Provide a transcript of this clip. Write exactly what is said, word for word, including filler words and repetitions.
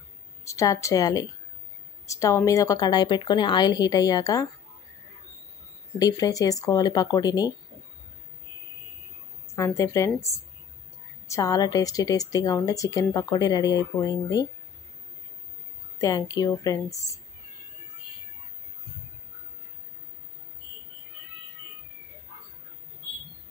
Start చేయాలి. Stove మీద ఒక కడాయి పెట్టుకొని ఆయిల్ హీట్ అయ్యాక డీప్ ఫ్రై చేసుకోవాలి పకోడీని. అంతే ఫ్రెండ్స్, చాలా టేస్టీ టేస్టీగా ఉండే చికెన్ పకోడీ రెడీ అయిపోయింది. Thank you friends.